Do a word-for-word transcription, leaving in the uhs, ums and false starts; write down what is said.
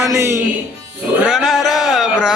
Surnar.